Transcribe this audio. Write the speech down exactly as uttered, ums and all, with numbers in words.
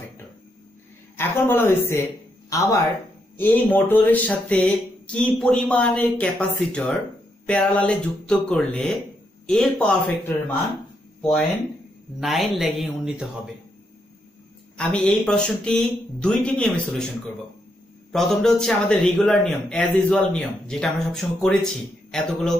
Factor. এখন বলা হয়েছে আবার এই মোটরের সাথে কি পরিমাণের ক্যাপাসিটর প্যারালালে যুক্ত করলে এর পাওয়ার ফ্যাক্টরের মান point nine lagging উন্নীত হবে। আমি এই প্রশ্নটি দুইটি নিয়মে সলিউশন করব। প্রথমটা হচ্ছে আমাদের রেগুলার নিয়ম, অ্যাজ ইউজুয়াল নিয়ম, যেটা আমরা সবসময় করেছি এতগুলো।